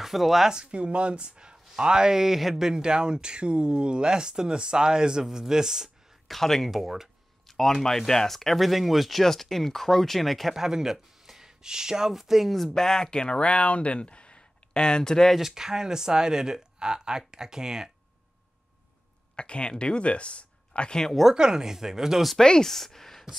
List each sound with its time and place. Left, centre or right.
0.0 s speech: centre
0.5 s speech: right; by 2.7 s centre
2.7 s speech: centre
6.2 s speech: centre
6.7 s speech: centre
7.4 s speech: centre
10.5 s speech: centre
12.7 s speech: centre
15.3 s speech: centre
19.3 s speech: left
21.3 s speech: centre
22.4 s speech: centre
22.7 s speech: centre